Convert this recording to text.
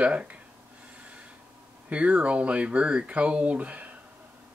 Jack here on a very cold